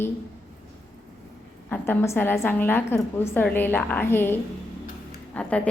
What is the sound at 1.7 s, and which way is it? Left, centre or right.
A woman's voice, centre.